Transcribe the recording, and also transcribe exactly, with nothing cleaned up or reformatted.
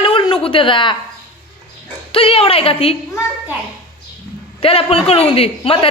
उलू नको त्याचा. तुझी एवढा आहे का ती? मग काय? त्याला पण कळवून दे म्हातारी.